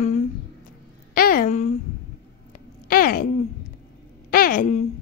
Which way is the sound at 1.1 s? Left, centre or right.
Left.